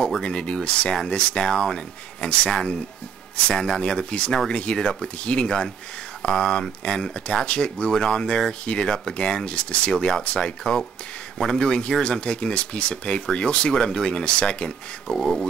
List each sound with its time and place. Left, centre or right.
0.2 s speech: left
1.4 s speech: centre
2.2 s speech: left
2.5 s speech: centre
7.9 s speech: centre
9.9 s speech: centre
15.1 s speech: centre